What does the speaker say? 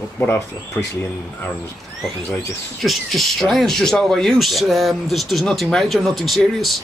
What are Priestley and Aaron's problems? They just strains, just overuse. Yeah. There's nothing major, nothing serious.